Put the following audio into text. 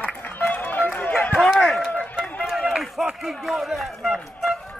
Hey! You fucking got that, mate!